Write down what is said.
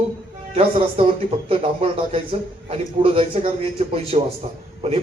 त्याच रस्त्यावरती फक्त डांबर टाकायचं आणि पुढे जायचं, कारण यांचे पैसे वाचतात. पण हे.